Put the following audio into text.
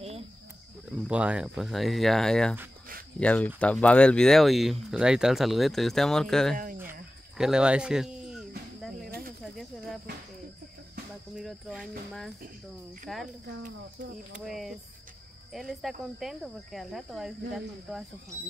Vaya, pues ahí ya ella ya va a ver el video y ahí está el saludito. ¿Y usted, amor, qué le va a decir? Y darle gracias a Dios, ¿verdad? Porque va a cumplir otro año más don Carlos. Y pues él está contento porque al rato va a disfrutar con toda su familia.